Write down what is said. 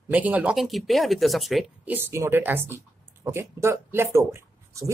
making a lock and key pair with the substrate is denoted as E. Okay, the leftover. So